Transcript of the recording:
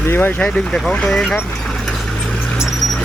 มีไว้ใช้ดึงแต่ของตัวเองครับ